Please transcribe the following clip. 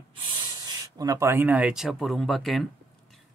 Una página hecha por un backend.